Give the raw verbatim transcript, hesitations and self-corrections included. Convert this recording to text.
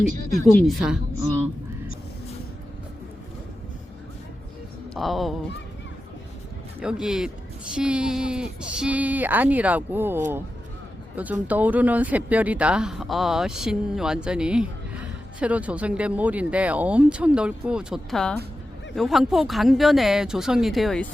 이공이사. 어. 아우, 여기 시, 시안이라고 요즘 떠오르는 샛별이다. 어, 신 완전히 새로 조성된 몰인데 엄청 넓고 좋다. 요 황포 강변에 조성이 되어 있어.